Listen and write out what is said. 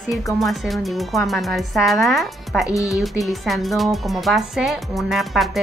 Cómo hacer un dibujo a mano alzada y utilizando como base una parte.